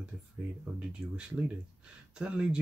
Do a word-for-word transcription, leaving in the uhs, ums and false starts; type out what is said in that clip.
Was afraid of the Jewish leaders. Suddenly.